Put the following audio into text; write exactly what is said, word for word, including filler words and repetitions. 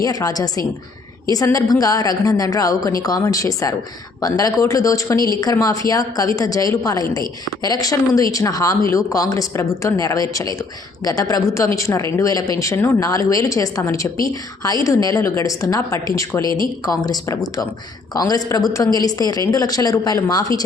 రాజాసింగ్. ఈ సందర్భంగా రఘునందన్ రావు కొన్ని కామెంట్స్ చేశారు. వందల కోట్లు దోచుకుని లిక్కర్ మాఫియా కవిత జైలు పాలైంది. ఎలక్షన్ ముందు ఇచ్చిన హామీలు కాంగ్రెస్ ప్రభుత్వం నెరవేర్చలేదు. గత ప్రభుత్వం ఇచ్చిన రెండు వేల పెన్షన్ను నాలుగు వేలు చేస్తామని చెప్పి ఐదు నెలలు గడుస్తున్నా పట్టించుకోలేని కాంగ్రెస్ ప్రభుత్వం. కాంగ్రెస్ ప్రభుత్వం గెలిస్తే రెండు లక్షల రూపాయలు మాఫీ.